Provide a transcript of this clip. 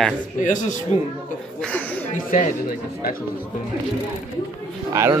Hey, that's a spoon. He said it's like a special spoon. I don't.